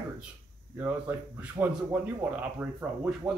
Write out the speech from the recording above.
You know, it's like, which one's the one you want to operate from? Which one?